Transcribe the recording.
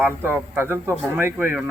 వాళ్ళతో ప్రజలతో మమేకమై.